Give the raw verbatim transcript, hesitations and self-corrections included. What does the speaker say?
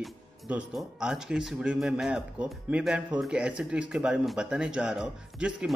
दोस्तों, आज के इस वीडियो में मैं आपको मी बैंड फोर के ऐसे ट्रिक्स के बारे में बताने जा रहा हूँ जिसकी।